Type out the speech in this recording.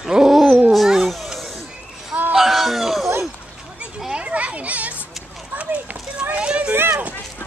Oh.